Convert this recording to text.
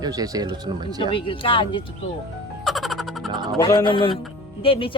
Yung seselos naman siya. Tumigil ka, hindi totoo. Baka naman Hindi, minsan.